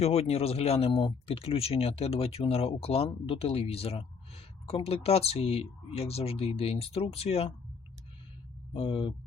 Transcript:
Сьогодні розглянемо підключення Т2 тюнера Uclan до телевізора. В комплектації, як завжди, йде інструкція.